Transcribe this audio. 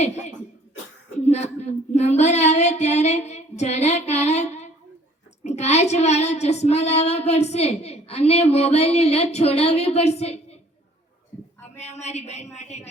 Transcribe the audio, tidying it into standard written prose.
Number આવે ત્યારે જાડા કાળા કાચવાળા ચશ્મા લાવવા પડશે અને મોબાઈલની લત છોડાવવી પડશે. અમે અમારી બહેન માટે.